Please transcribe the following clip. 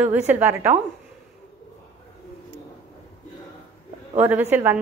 Whistle வரட்டும். ஒரு whistle.